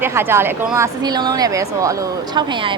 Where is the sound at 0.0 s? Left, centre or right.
Centre.